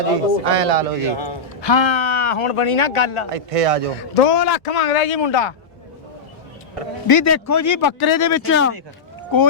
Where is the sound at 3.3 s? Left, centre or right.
Right.